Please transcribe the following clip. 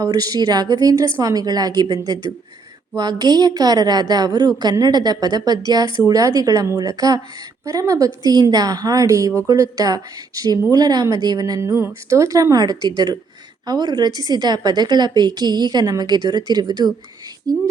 ಅವರು ಶ್ರೀ ರಾಘವೇಂದ್ರ ಸ್ವಾಮಿಗಳಾಗಿ ಬಂದದ್ದು. ವಾಗ್ಗೇಯಕಾರರಾದ ಅವರು ಕನ್ನಡದ ಪದಪದ್ಯ ಸುಳಾದಿಗಳ ಮೂಲಕ ಪರಮಭಕ್ತಿಯಿಂದ ಹಾಡಿ ಹೊಗಳುತ್ತಾ ಶ್ರೀ ಮೂಲರಾಮದೇವನನ್ನು ಸ್ತೋತ್ರ ಮಾಡುತ್ತಿದ್ದರು. ಅವರು ರಚಿಸಿದ ಪದಗಳ ಪೈಕಿ ಈಗ ನಮಗೆ ದೊರೆತಿರುವುದು. ಇಂದು.